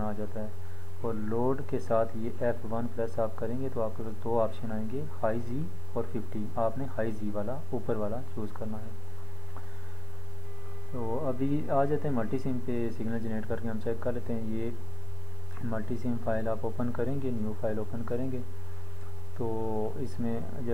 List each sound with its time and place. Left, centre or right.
0.0 s a sound: centre
1.0 s speech: centre
11.0 s speech: centre
15.7 s speech: centre
19.3 s speech: centre